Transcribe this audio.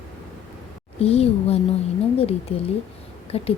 ಈ ಹೂವನ್ನು ಇನ್ನೊಂದು ರೀತಿಯಲ್ಲಿ ಕಟ್ಟಿದ್ದಾರೆ.